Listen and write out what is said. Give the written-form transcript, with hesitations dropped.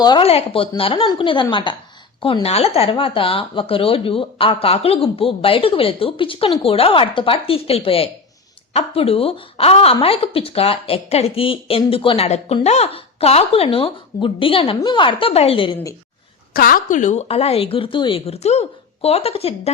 ఓర్వలేకపోతున్నారని అనుకునేదన్నమాట. కొన్నాళ్ల తర్వాత ఒకరోజు ఆ కాకుల గుంపు బయటకు వెళుతూ పిచ్చుకను కూడా వాటితో పాటు తీసుకెళ్లిపోయాయి. అప్పుడు ఆ అమాయక పిచ్చుక ఎక్కడికి ఎందుకు అని అడగకుండా కాకులను గుడ్డిగా నమ్మి వాటితో బయలుదేరింది. కాకులు అలా ఎగురుతూ ఎగురుతూ కోతకు సిద్ధంగా.